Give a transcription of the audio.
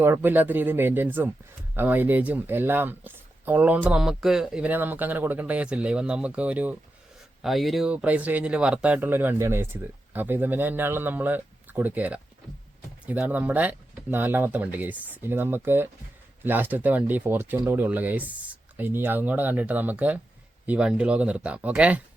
കുഴപ്പമില്ലാത്ത രീതിയിൽ മെയിന്റെനൻസും മൈലേജും എല്ലാം ഉള്ളതുകൊണ്ട് നമുക്ക് ഇവനെ നമുക്കങ്ങനെ കൊടുക്കേണ്ട കേസില്ല. ഇവൻ നമുക്ക് ഈ ഒരു പ്രൈസ് റേഞ്ചിൽ വർത്തായിട്ടുള്ളൊരു വണ്ടിയാണ് കേസ് ഇത്. അപ്പോൾ ഇതിനെ തന്നെയാണല്ലോ നമ്മൾ കൊടുക്കുകയില്ല. ഇതാണ് നമ്മുടെ നാലാമത്തെ വണ്ടി കേസ്. ഇനി നമുക്ക് ലാസ്റ്റത്തെ വണ്ടി ഫോർച്യൂണിന്റെ കൂടി ഉള്ള കേസ്. ഇനി അതും കൂടെ കണ്ടിട്ട് നമുക്ക് ഈ വണ്ടി ലോകം നിർത്താം. ഓക്കെ.